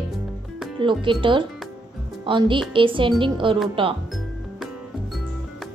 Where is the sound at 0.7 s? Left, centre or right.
Right.